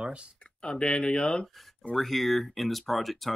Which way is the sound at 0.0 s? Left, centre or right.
Right.